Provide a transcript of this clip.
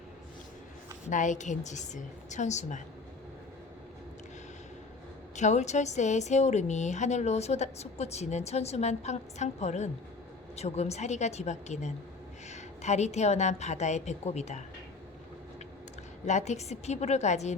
나의 갠지스 천수만. 겨울 철새의 새오름이 하늘로 솟구치는 천수만 상펄은 조금 사리가 뒤바뀌는 달이 태어난 바다의 배꼽이다. 라텍스 피부를 가진.